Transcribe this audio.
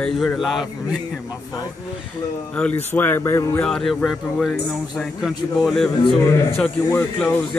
You heard it live from me, my fault. Ugly Swag, baby. We out here repping with it, you know what I'm saying? Country boy living tour. Tuck your work clothes.